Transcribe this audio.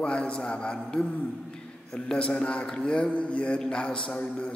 አሕዛብ አንድም እለ ሰናክሬም የእለ ሐሳዊ።